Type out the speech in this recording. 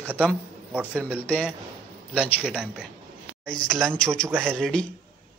ख़त्म और फिर मिलते हैं लंच के टाइम पे। गाइस लंच हो चुका है रेडी।